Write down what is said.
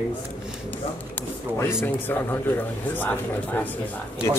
Why are you saying 700 on his standby phases? It's